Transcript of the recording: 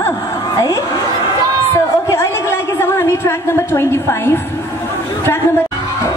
है। So okay, अहिलेको लागि जाउँ हामी track number 25, track number.